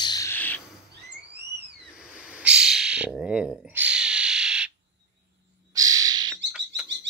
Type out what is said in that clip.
Oh.